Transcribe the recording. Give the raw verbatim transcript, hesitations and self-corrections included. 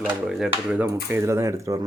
Bro. இதை எடுத்துகிட்டு போய் தான் முட்டை இதில் தான் எடுத்துகிட்டு வரணும்.